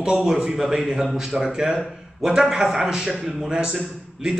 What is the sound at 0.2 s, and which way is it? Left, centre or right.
A man's voice, centre.